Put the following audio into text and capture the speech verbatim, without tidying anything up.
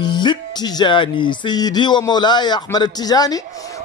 Lit Tijaani, sayyidi wa mawlaaya Ahmad Tijaani.